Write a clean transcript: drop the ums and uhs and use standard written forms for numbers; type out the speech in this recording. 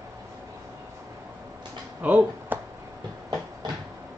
好。